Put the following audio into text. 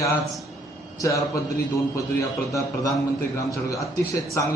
आज चार पदरी, दोन पदरी या प्रधानमंत्री ग्राम सडक अतिशय चांगल्या.